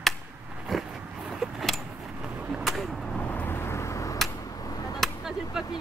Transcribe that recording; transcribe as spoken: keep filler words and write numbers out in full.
Attends, d'écraser le papillon.